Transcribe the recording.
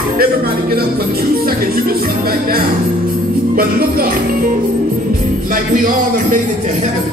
Everybody get up for 2 seconds. You can sit back down. But look up like we all have made it to heaven.